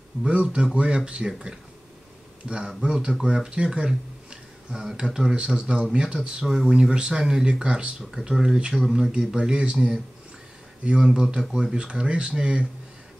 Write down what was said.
Был такой аптекарь. Да, был такой аптекарь, который создал метод свой, универсальное лекарство, которое лечило многие болезни. И он был такой бескорыстный.